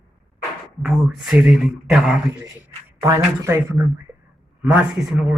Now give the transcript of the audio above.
Bu serinin devamı gelecek. Palyaço Tayfun'un maskesini.